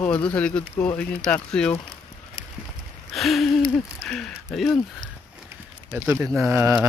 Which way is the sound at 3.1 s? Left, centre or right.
Centre.